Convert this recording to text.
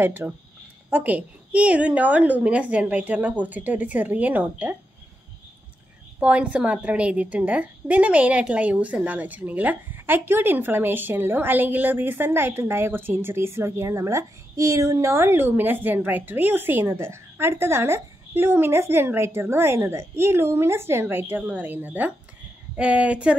ജനറേറ്ററും. Okay, ഈ ഒരു non luminous ജനറേറ്ററിനെ കുറിച്ചിട്ട് ഒരു ചെറിയ not points മാത്രം ഇവിടെ എഴുതിയിട്ടുണ്ട്. ഇതിന്റെ മെയിനായിട്ടുള്ള യൂസ് എന്താണെന്ന് വെച്ചിട്ടുണ്ടെങ്കിൽ അക്യൂട്ട് ഇൻഫ്ലമേഷനിലും അല്ലെങ്കിൽ റീസെന്റ് ആയിട്ടുണ്ടായ കുറച്ച് ഇഞ്ചുറീസിലൊക്കെയാണ് നമ്മൾ ഈ ഒരു non luminous generator use ചെയ്യുന്നത്. അടുത്തതാണ് ലൂമിനസ് ജനറേറ്റർ എന്ന് പറയുന്നത്. ഈ ലൂമിനസ് ജനറേറ്റർ എന്ന് പറയുന്നത് ചെറിയ